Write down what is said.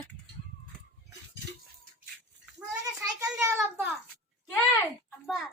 আমার লাগে সাইকেল দেওয়া আব্বা। কে? আব্বা।